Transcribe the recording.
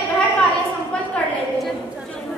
वह कार्य संपन्न कर लेते हैं।